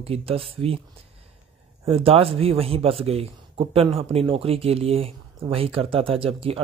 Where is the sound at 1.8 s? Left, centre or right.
Right.